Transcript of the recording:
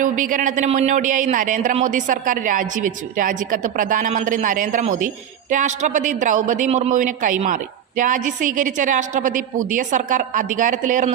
രൂപീകരണത്തിന് മുന്നോടിയായി നരേന്ദ്രമോദി സർക്കാർ രാജിവെച്ചു. രാജിക്കത്ത് പ്രധാനമന്ത്രി നരേന്ദ്രമോദി രാഷ്ട്രപതി ദ്രൗപദി മുർമുവിന് കൈമാറി. രാജി സ്വീകരിച്ച രാഷ്ട്രപതി പുതിയ സർക്കാർ അധികാരത്തിലേറുന്ന.